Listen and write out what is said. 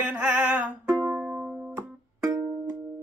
How.